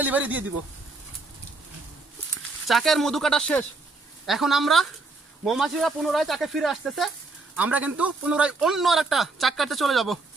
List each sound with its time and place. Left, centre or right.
0.0 s speech: centre
2.6 s speech: centre